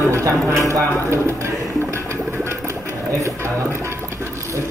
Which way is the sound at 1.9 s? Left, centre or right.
Right.